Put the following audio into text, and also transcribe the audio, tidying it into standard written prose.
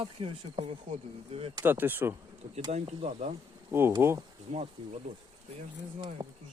Матки ось повиходили, диви. Та ти що? То кидаємо туди, да? Ого. З маткою, Вадос. Та я ж не знаю, тут.